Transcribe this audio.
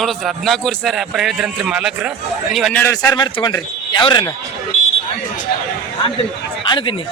ನೋಡು ಸರ್, 14,500 ವ್ಯಾಪಾರ ಹೇಳಿದ್ರಂತ್ರಿ ಮಾಲಕರು. ನೀವು 12,500 ಮಾಡಿ ತೊಗೊಂಡ್ರಿ. ಯಾವ್ರನ್ನ? ಆಣದಿನಿ.